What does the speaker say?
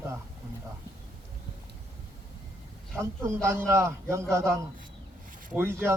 봅니다. 산중단이나 영가단 보이지.